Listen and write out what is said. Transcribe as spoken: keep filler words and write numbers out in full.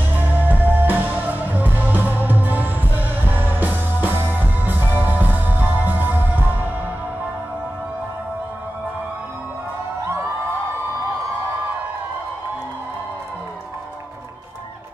(no speech)